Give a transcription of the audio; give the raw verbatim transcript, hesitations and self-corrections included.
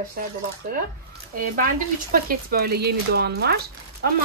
Arkadaşlar dolaplara. E, bende üç paket böyle yeni doğan var. Ama